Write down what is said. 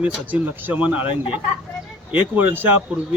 मी सचिन लक्ष्मण आळंगे. एक वर्षापूर्वी.